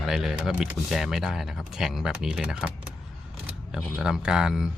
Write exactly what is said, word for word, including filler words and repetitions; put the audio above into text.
อะไรเลย แล้วก็บิดกุญแจไม่ได้นะครับ แข็งแบบนี้เลยนะครับ เดี๋ยวผมจะทำการ